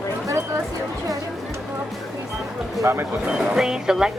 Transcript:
Pero todo ha sido muy chévere, un poco triste porque Please select.